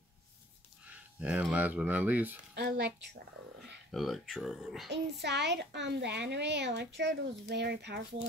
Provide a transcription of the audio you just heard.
And last but not least, Electrode. Electrode. Inside the anime, Electrode was very powerful.